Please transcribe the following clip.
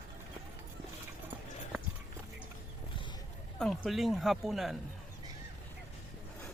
Ang huling hapunan.